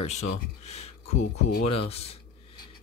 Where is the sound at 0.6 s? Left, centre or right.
Left.